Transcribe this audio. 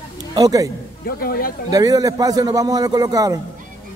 Ok. Debido al espacio nos vamos a colocar.